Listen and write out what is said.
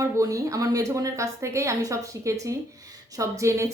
আমার বোনই, আমার মেজো বোনের কাছ থেকেই আমি সব শিখেছি, সব জেনেছি।